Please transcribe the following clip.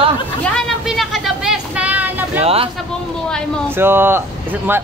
Yan ang pinaka the best na na-vlog mo sa buong buhay mo. So,